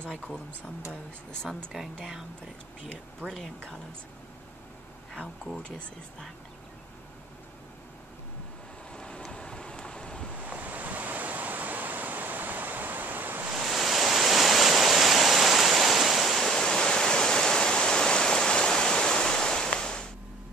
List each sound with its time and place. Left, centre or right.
1.7 s speech: centre
3.3 s speech: centre
8.9 s vehicle: centre
10.3 s waves: right
13.7 s waves: centre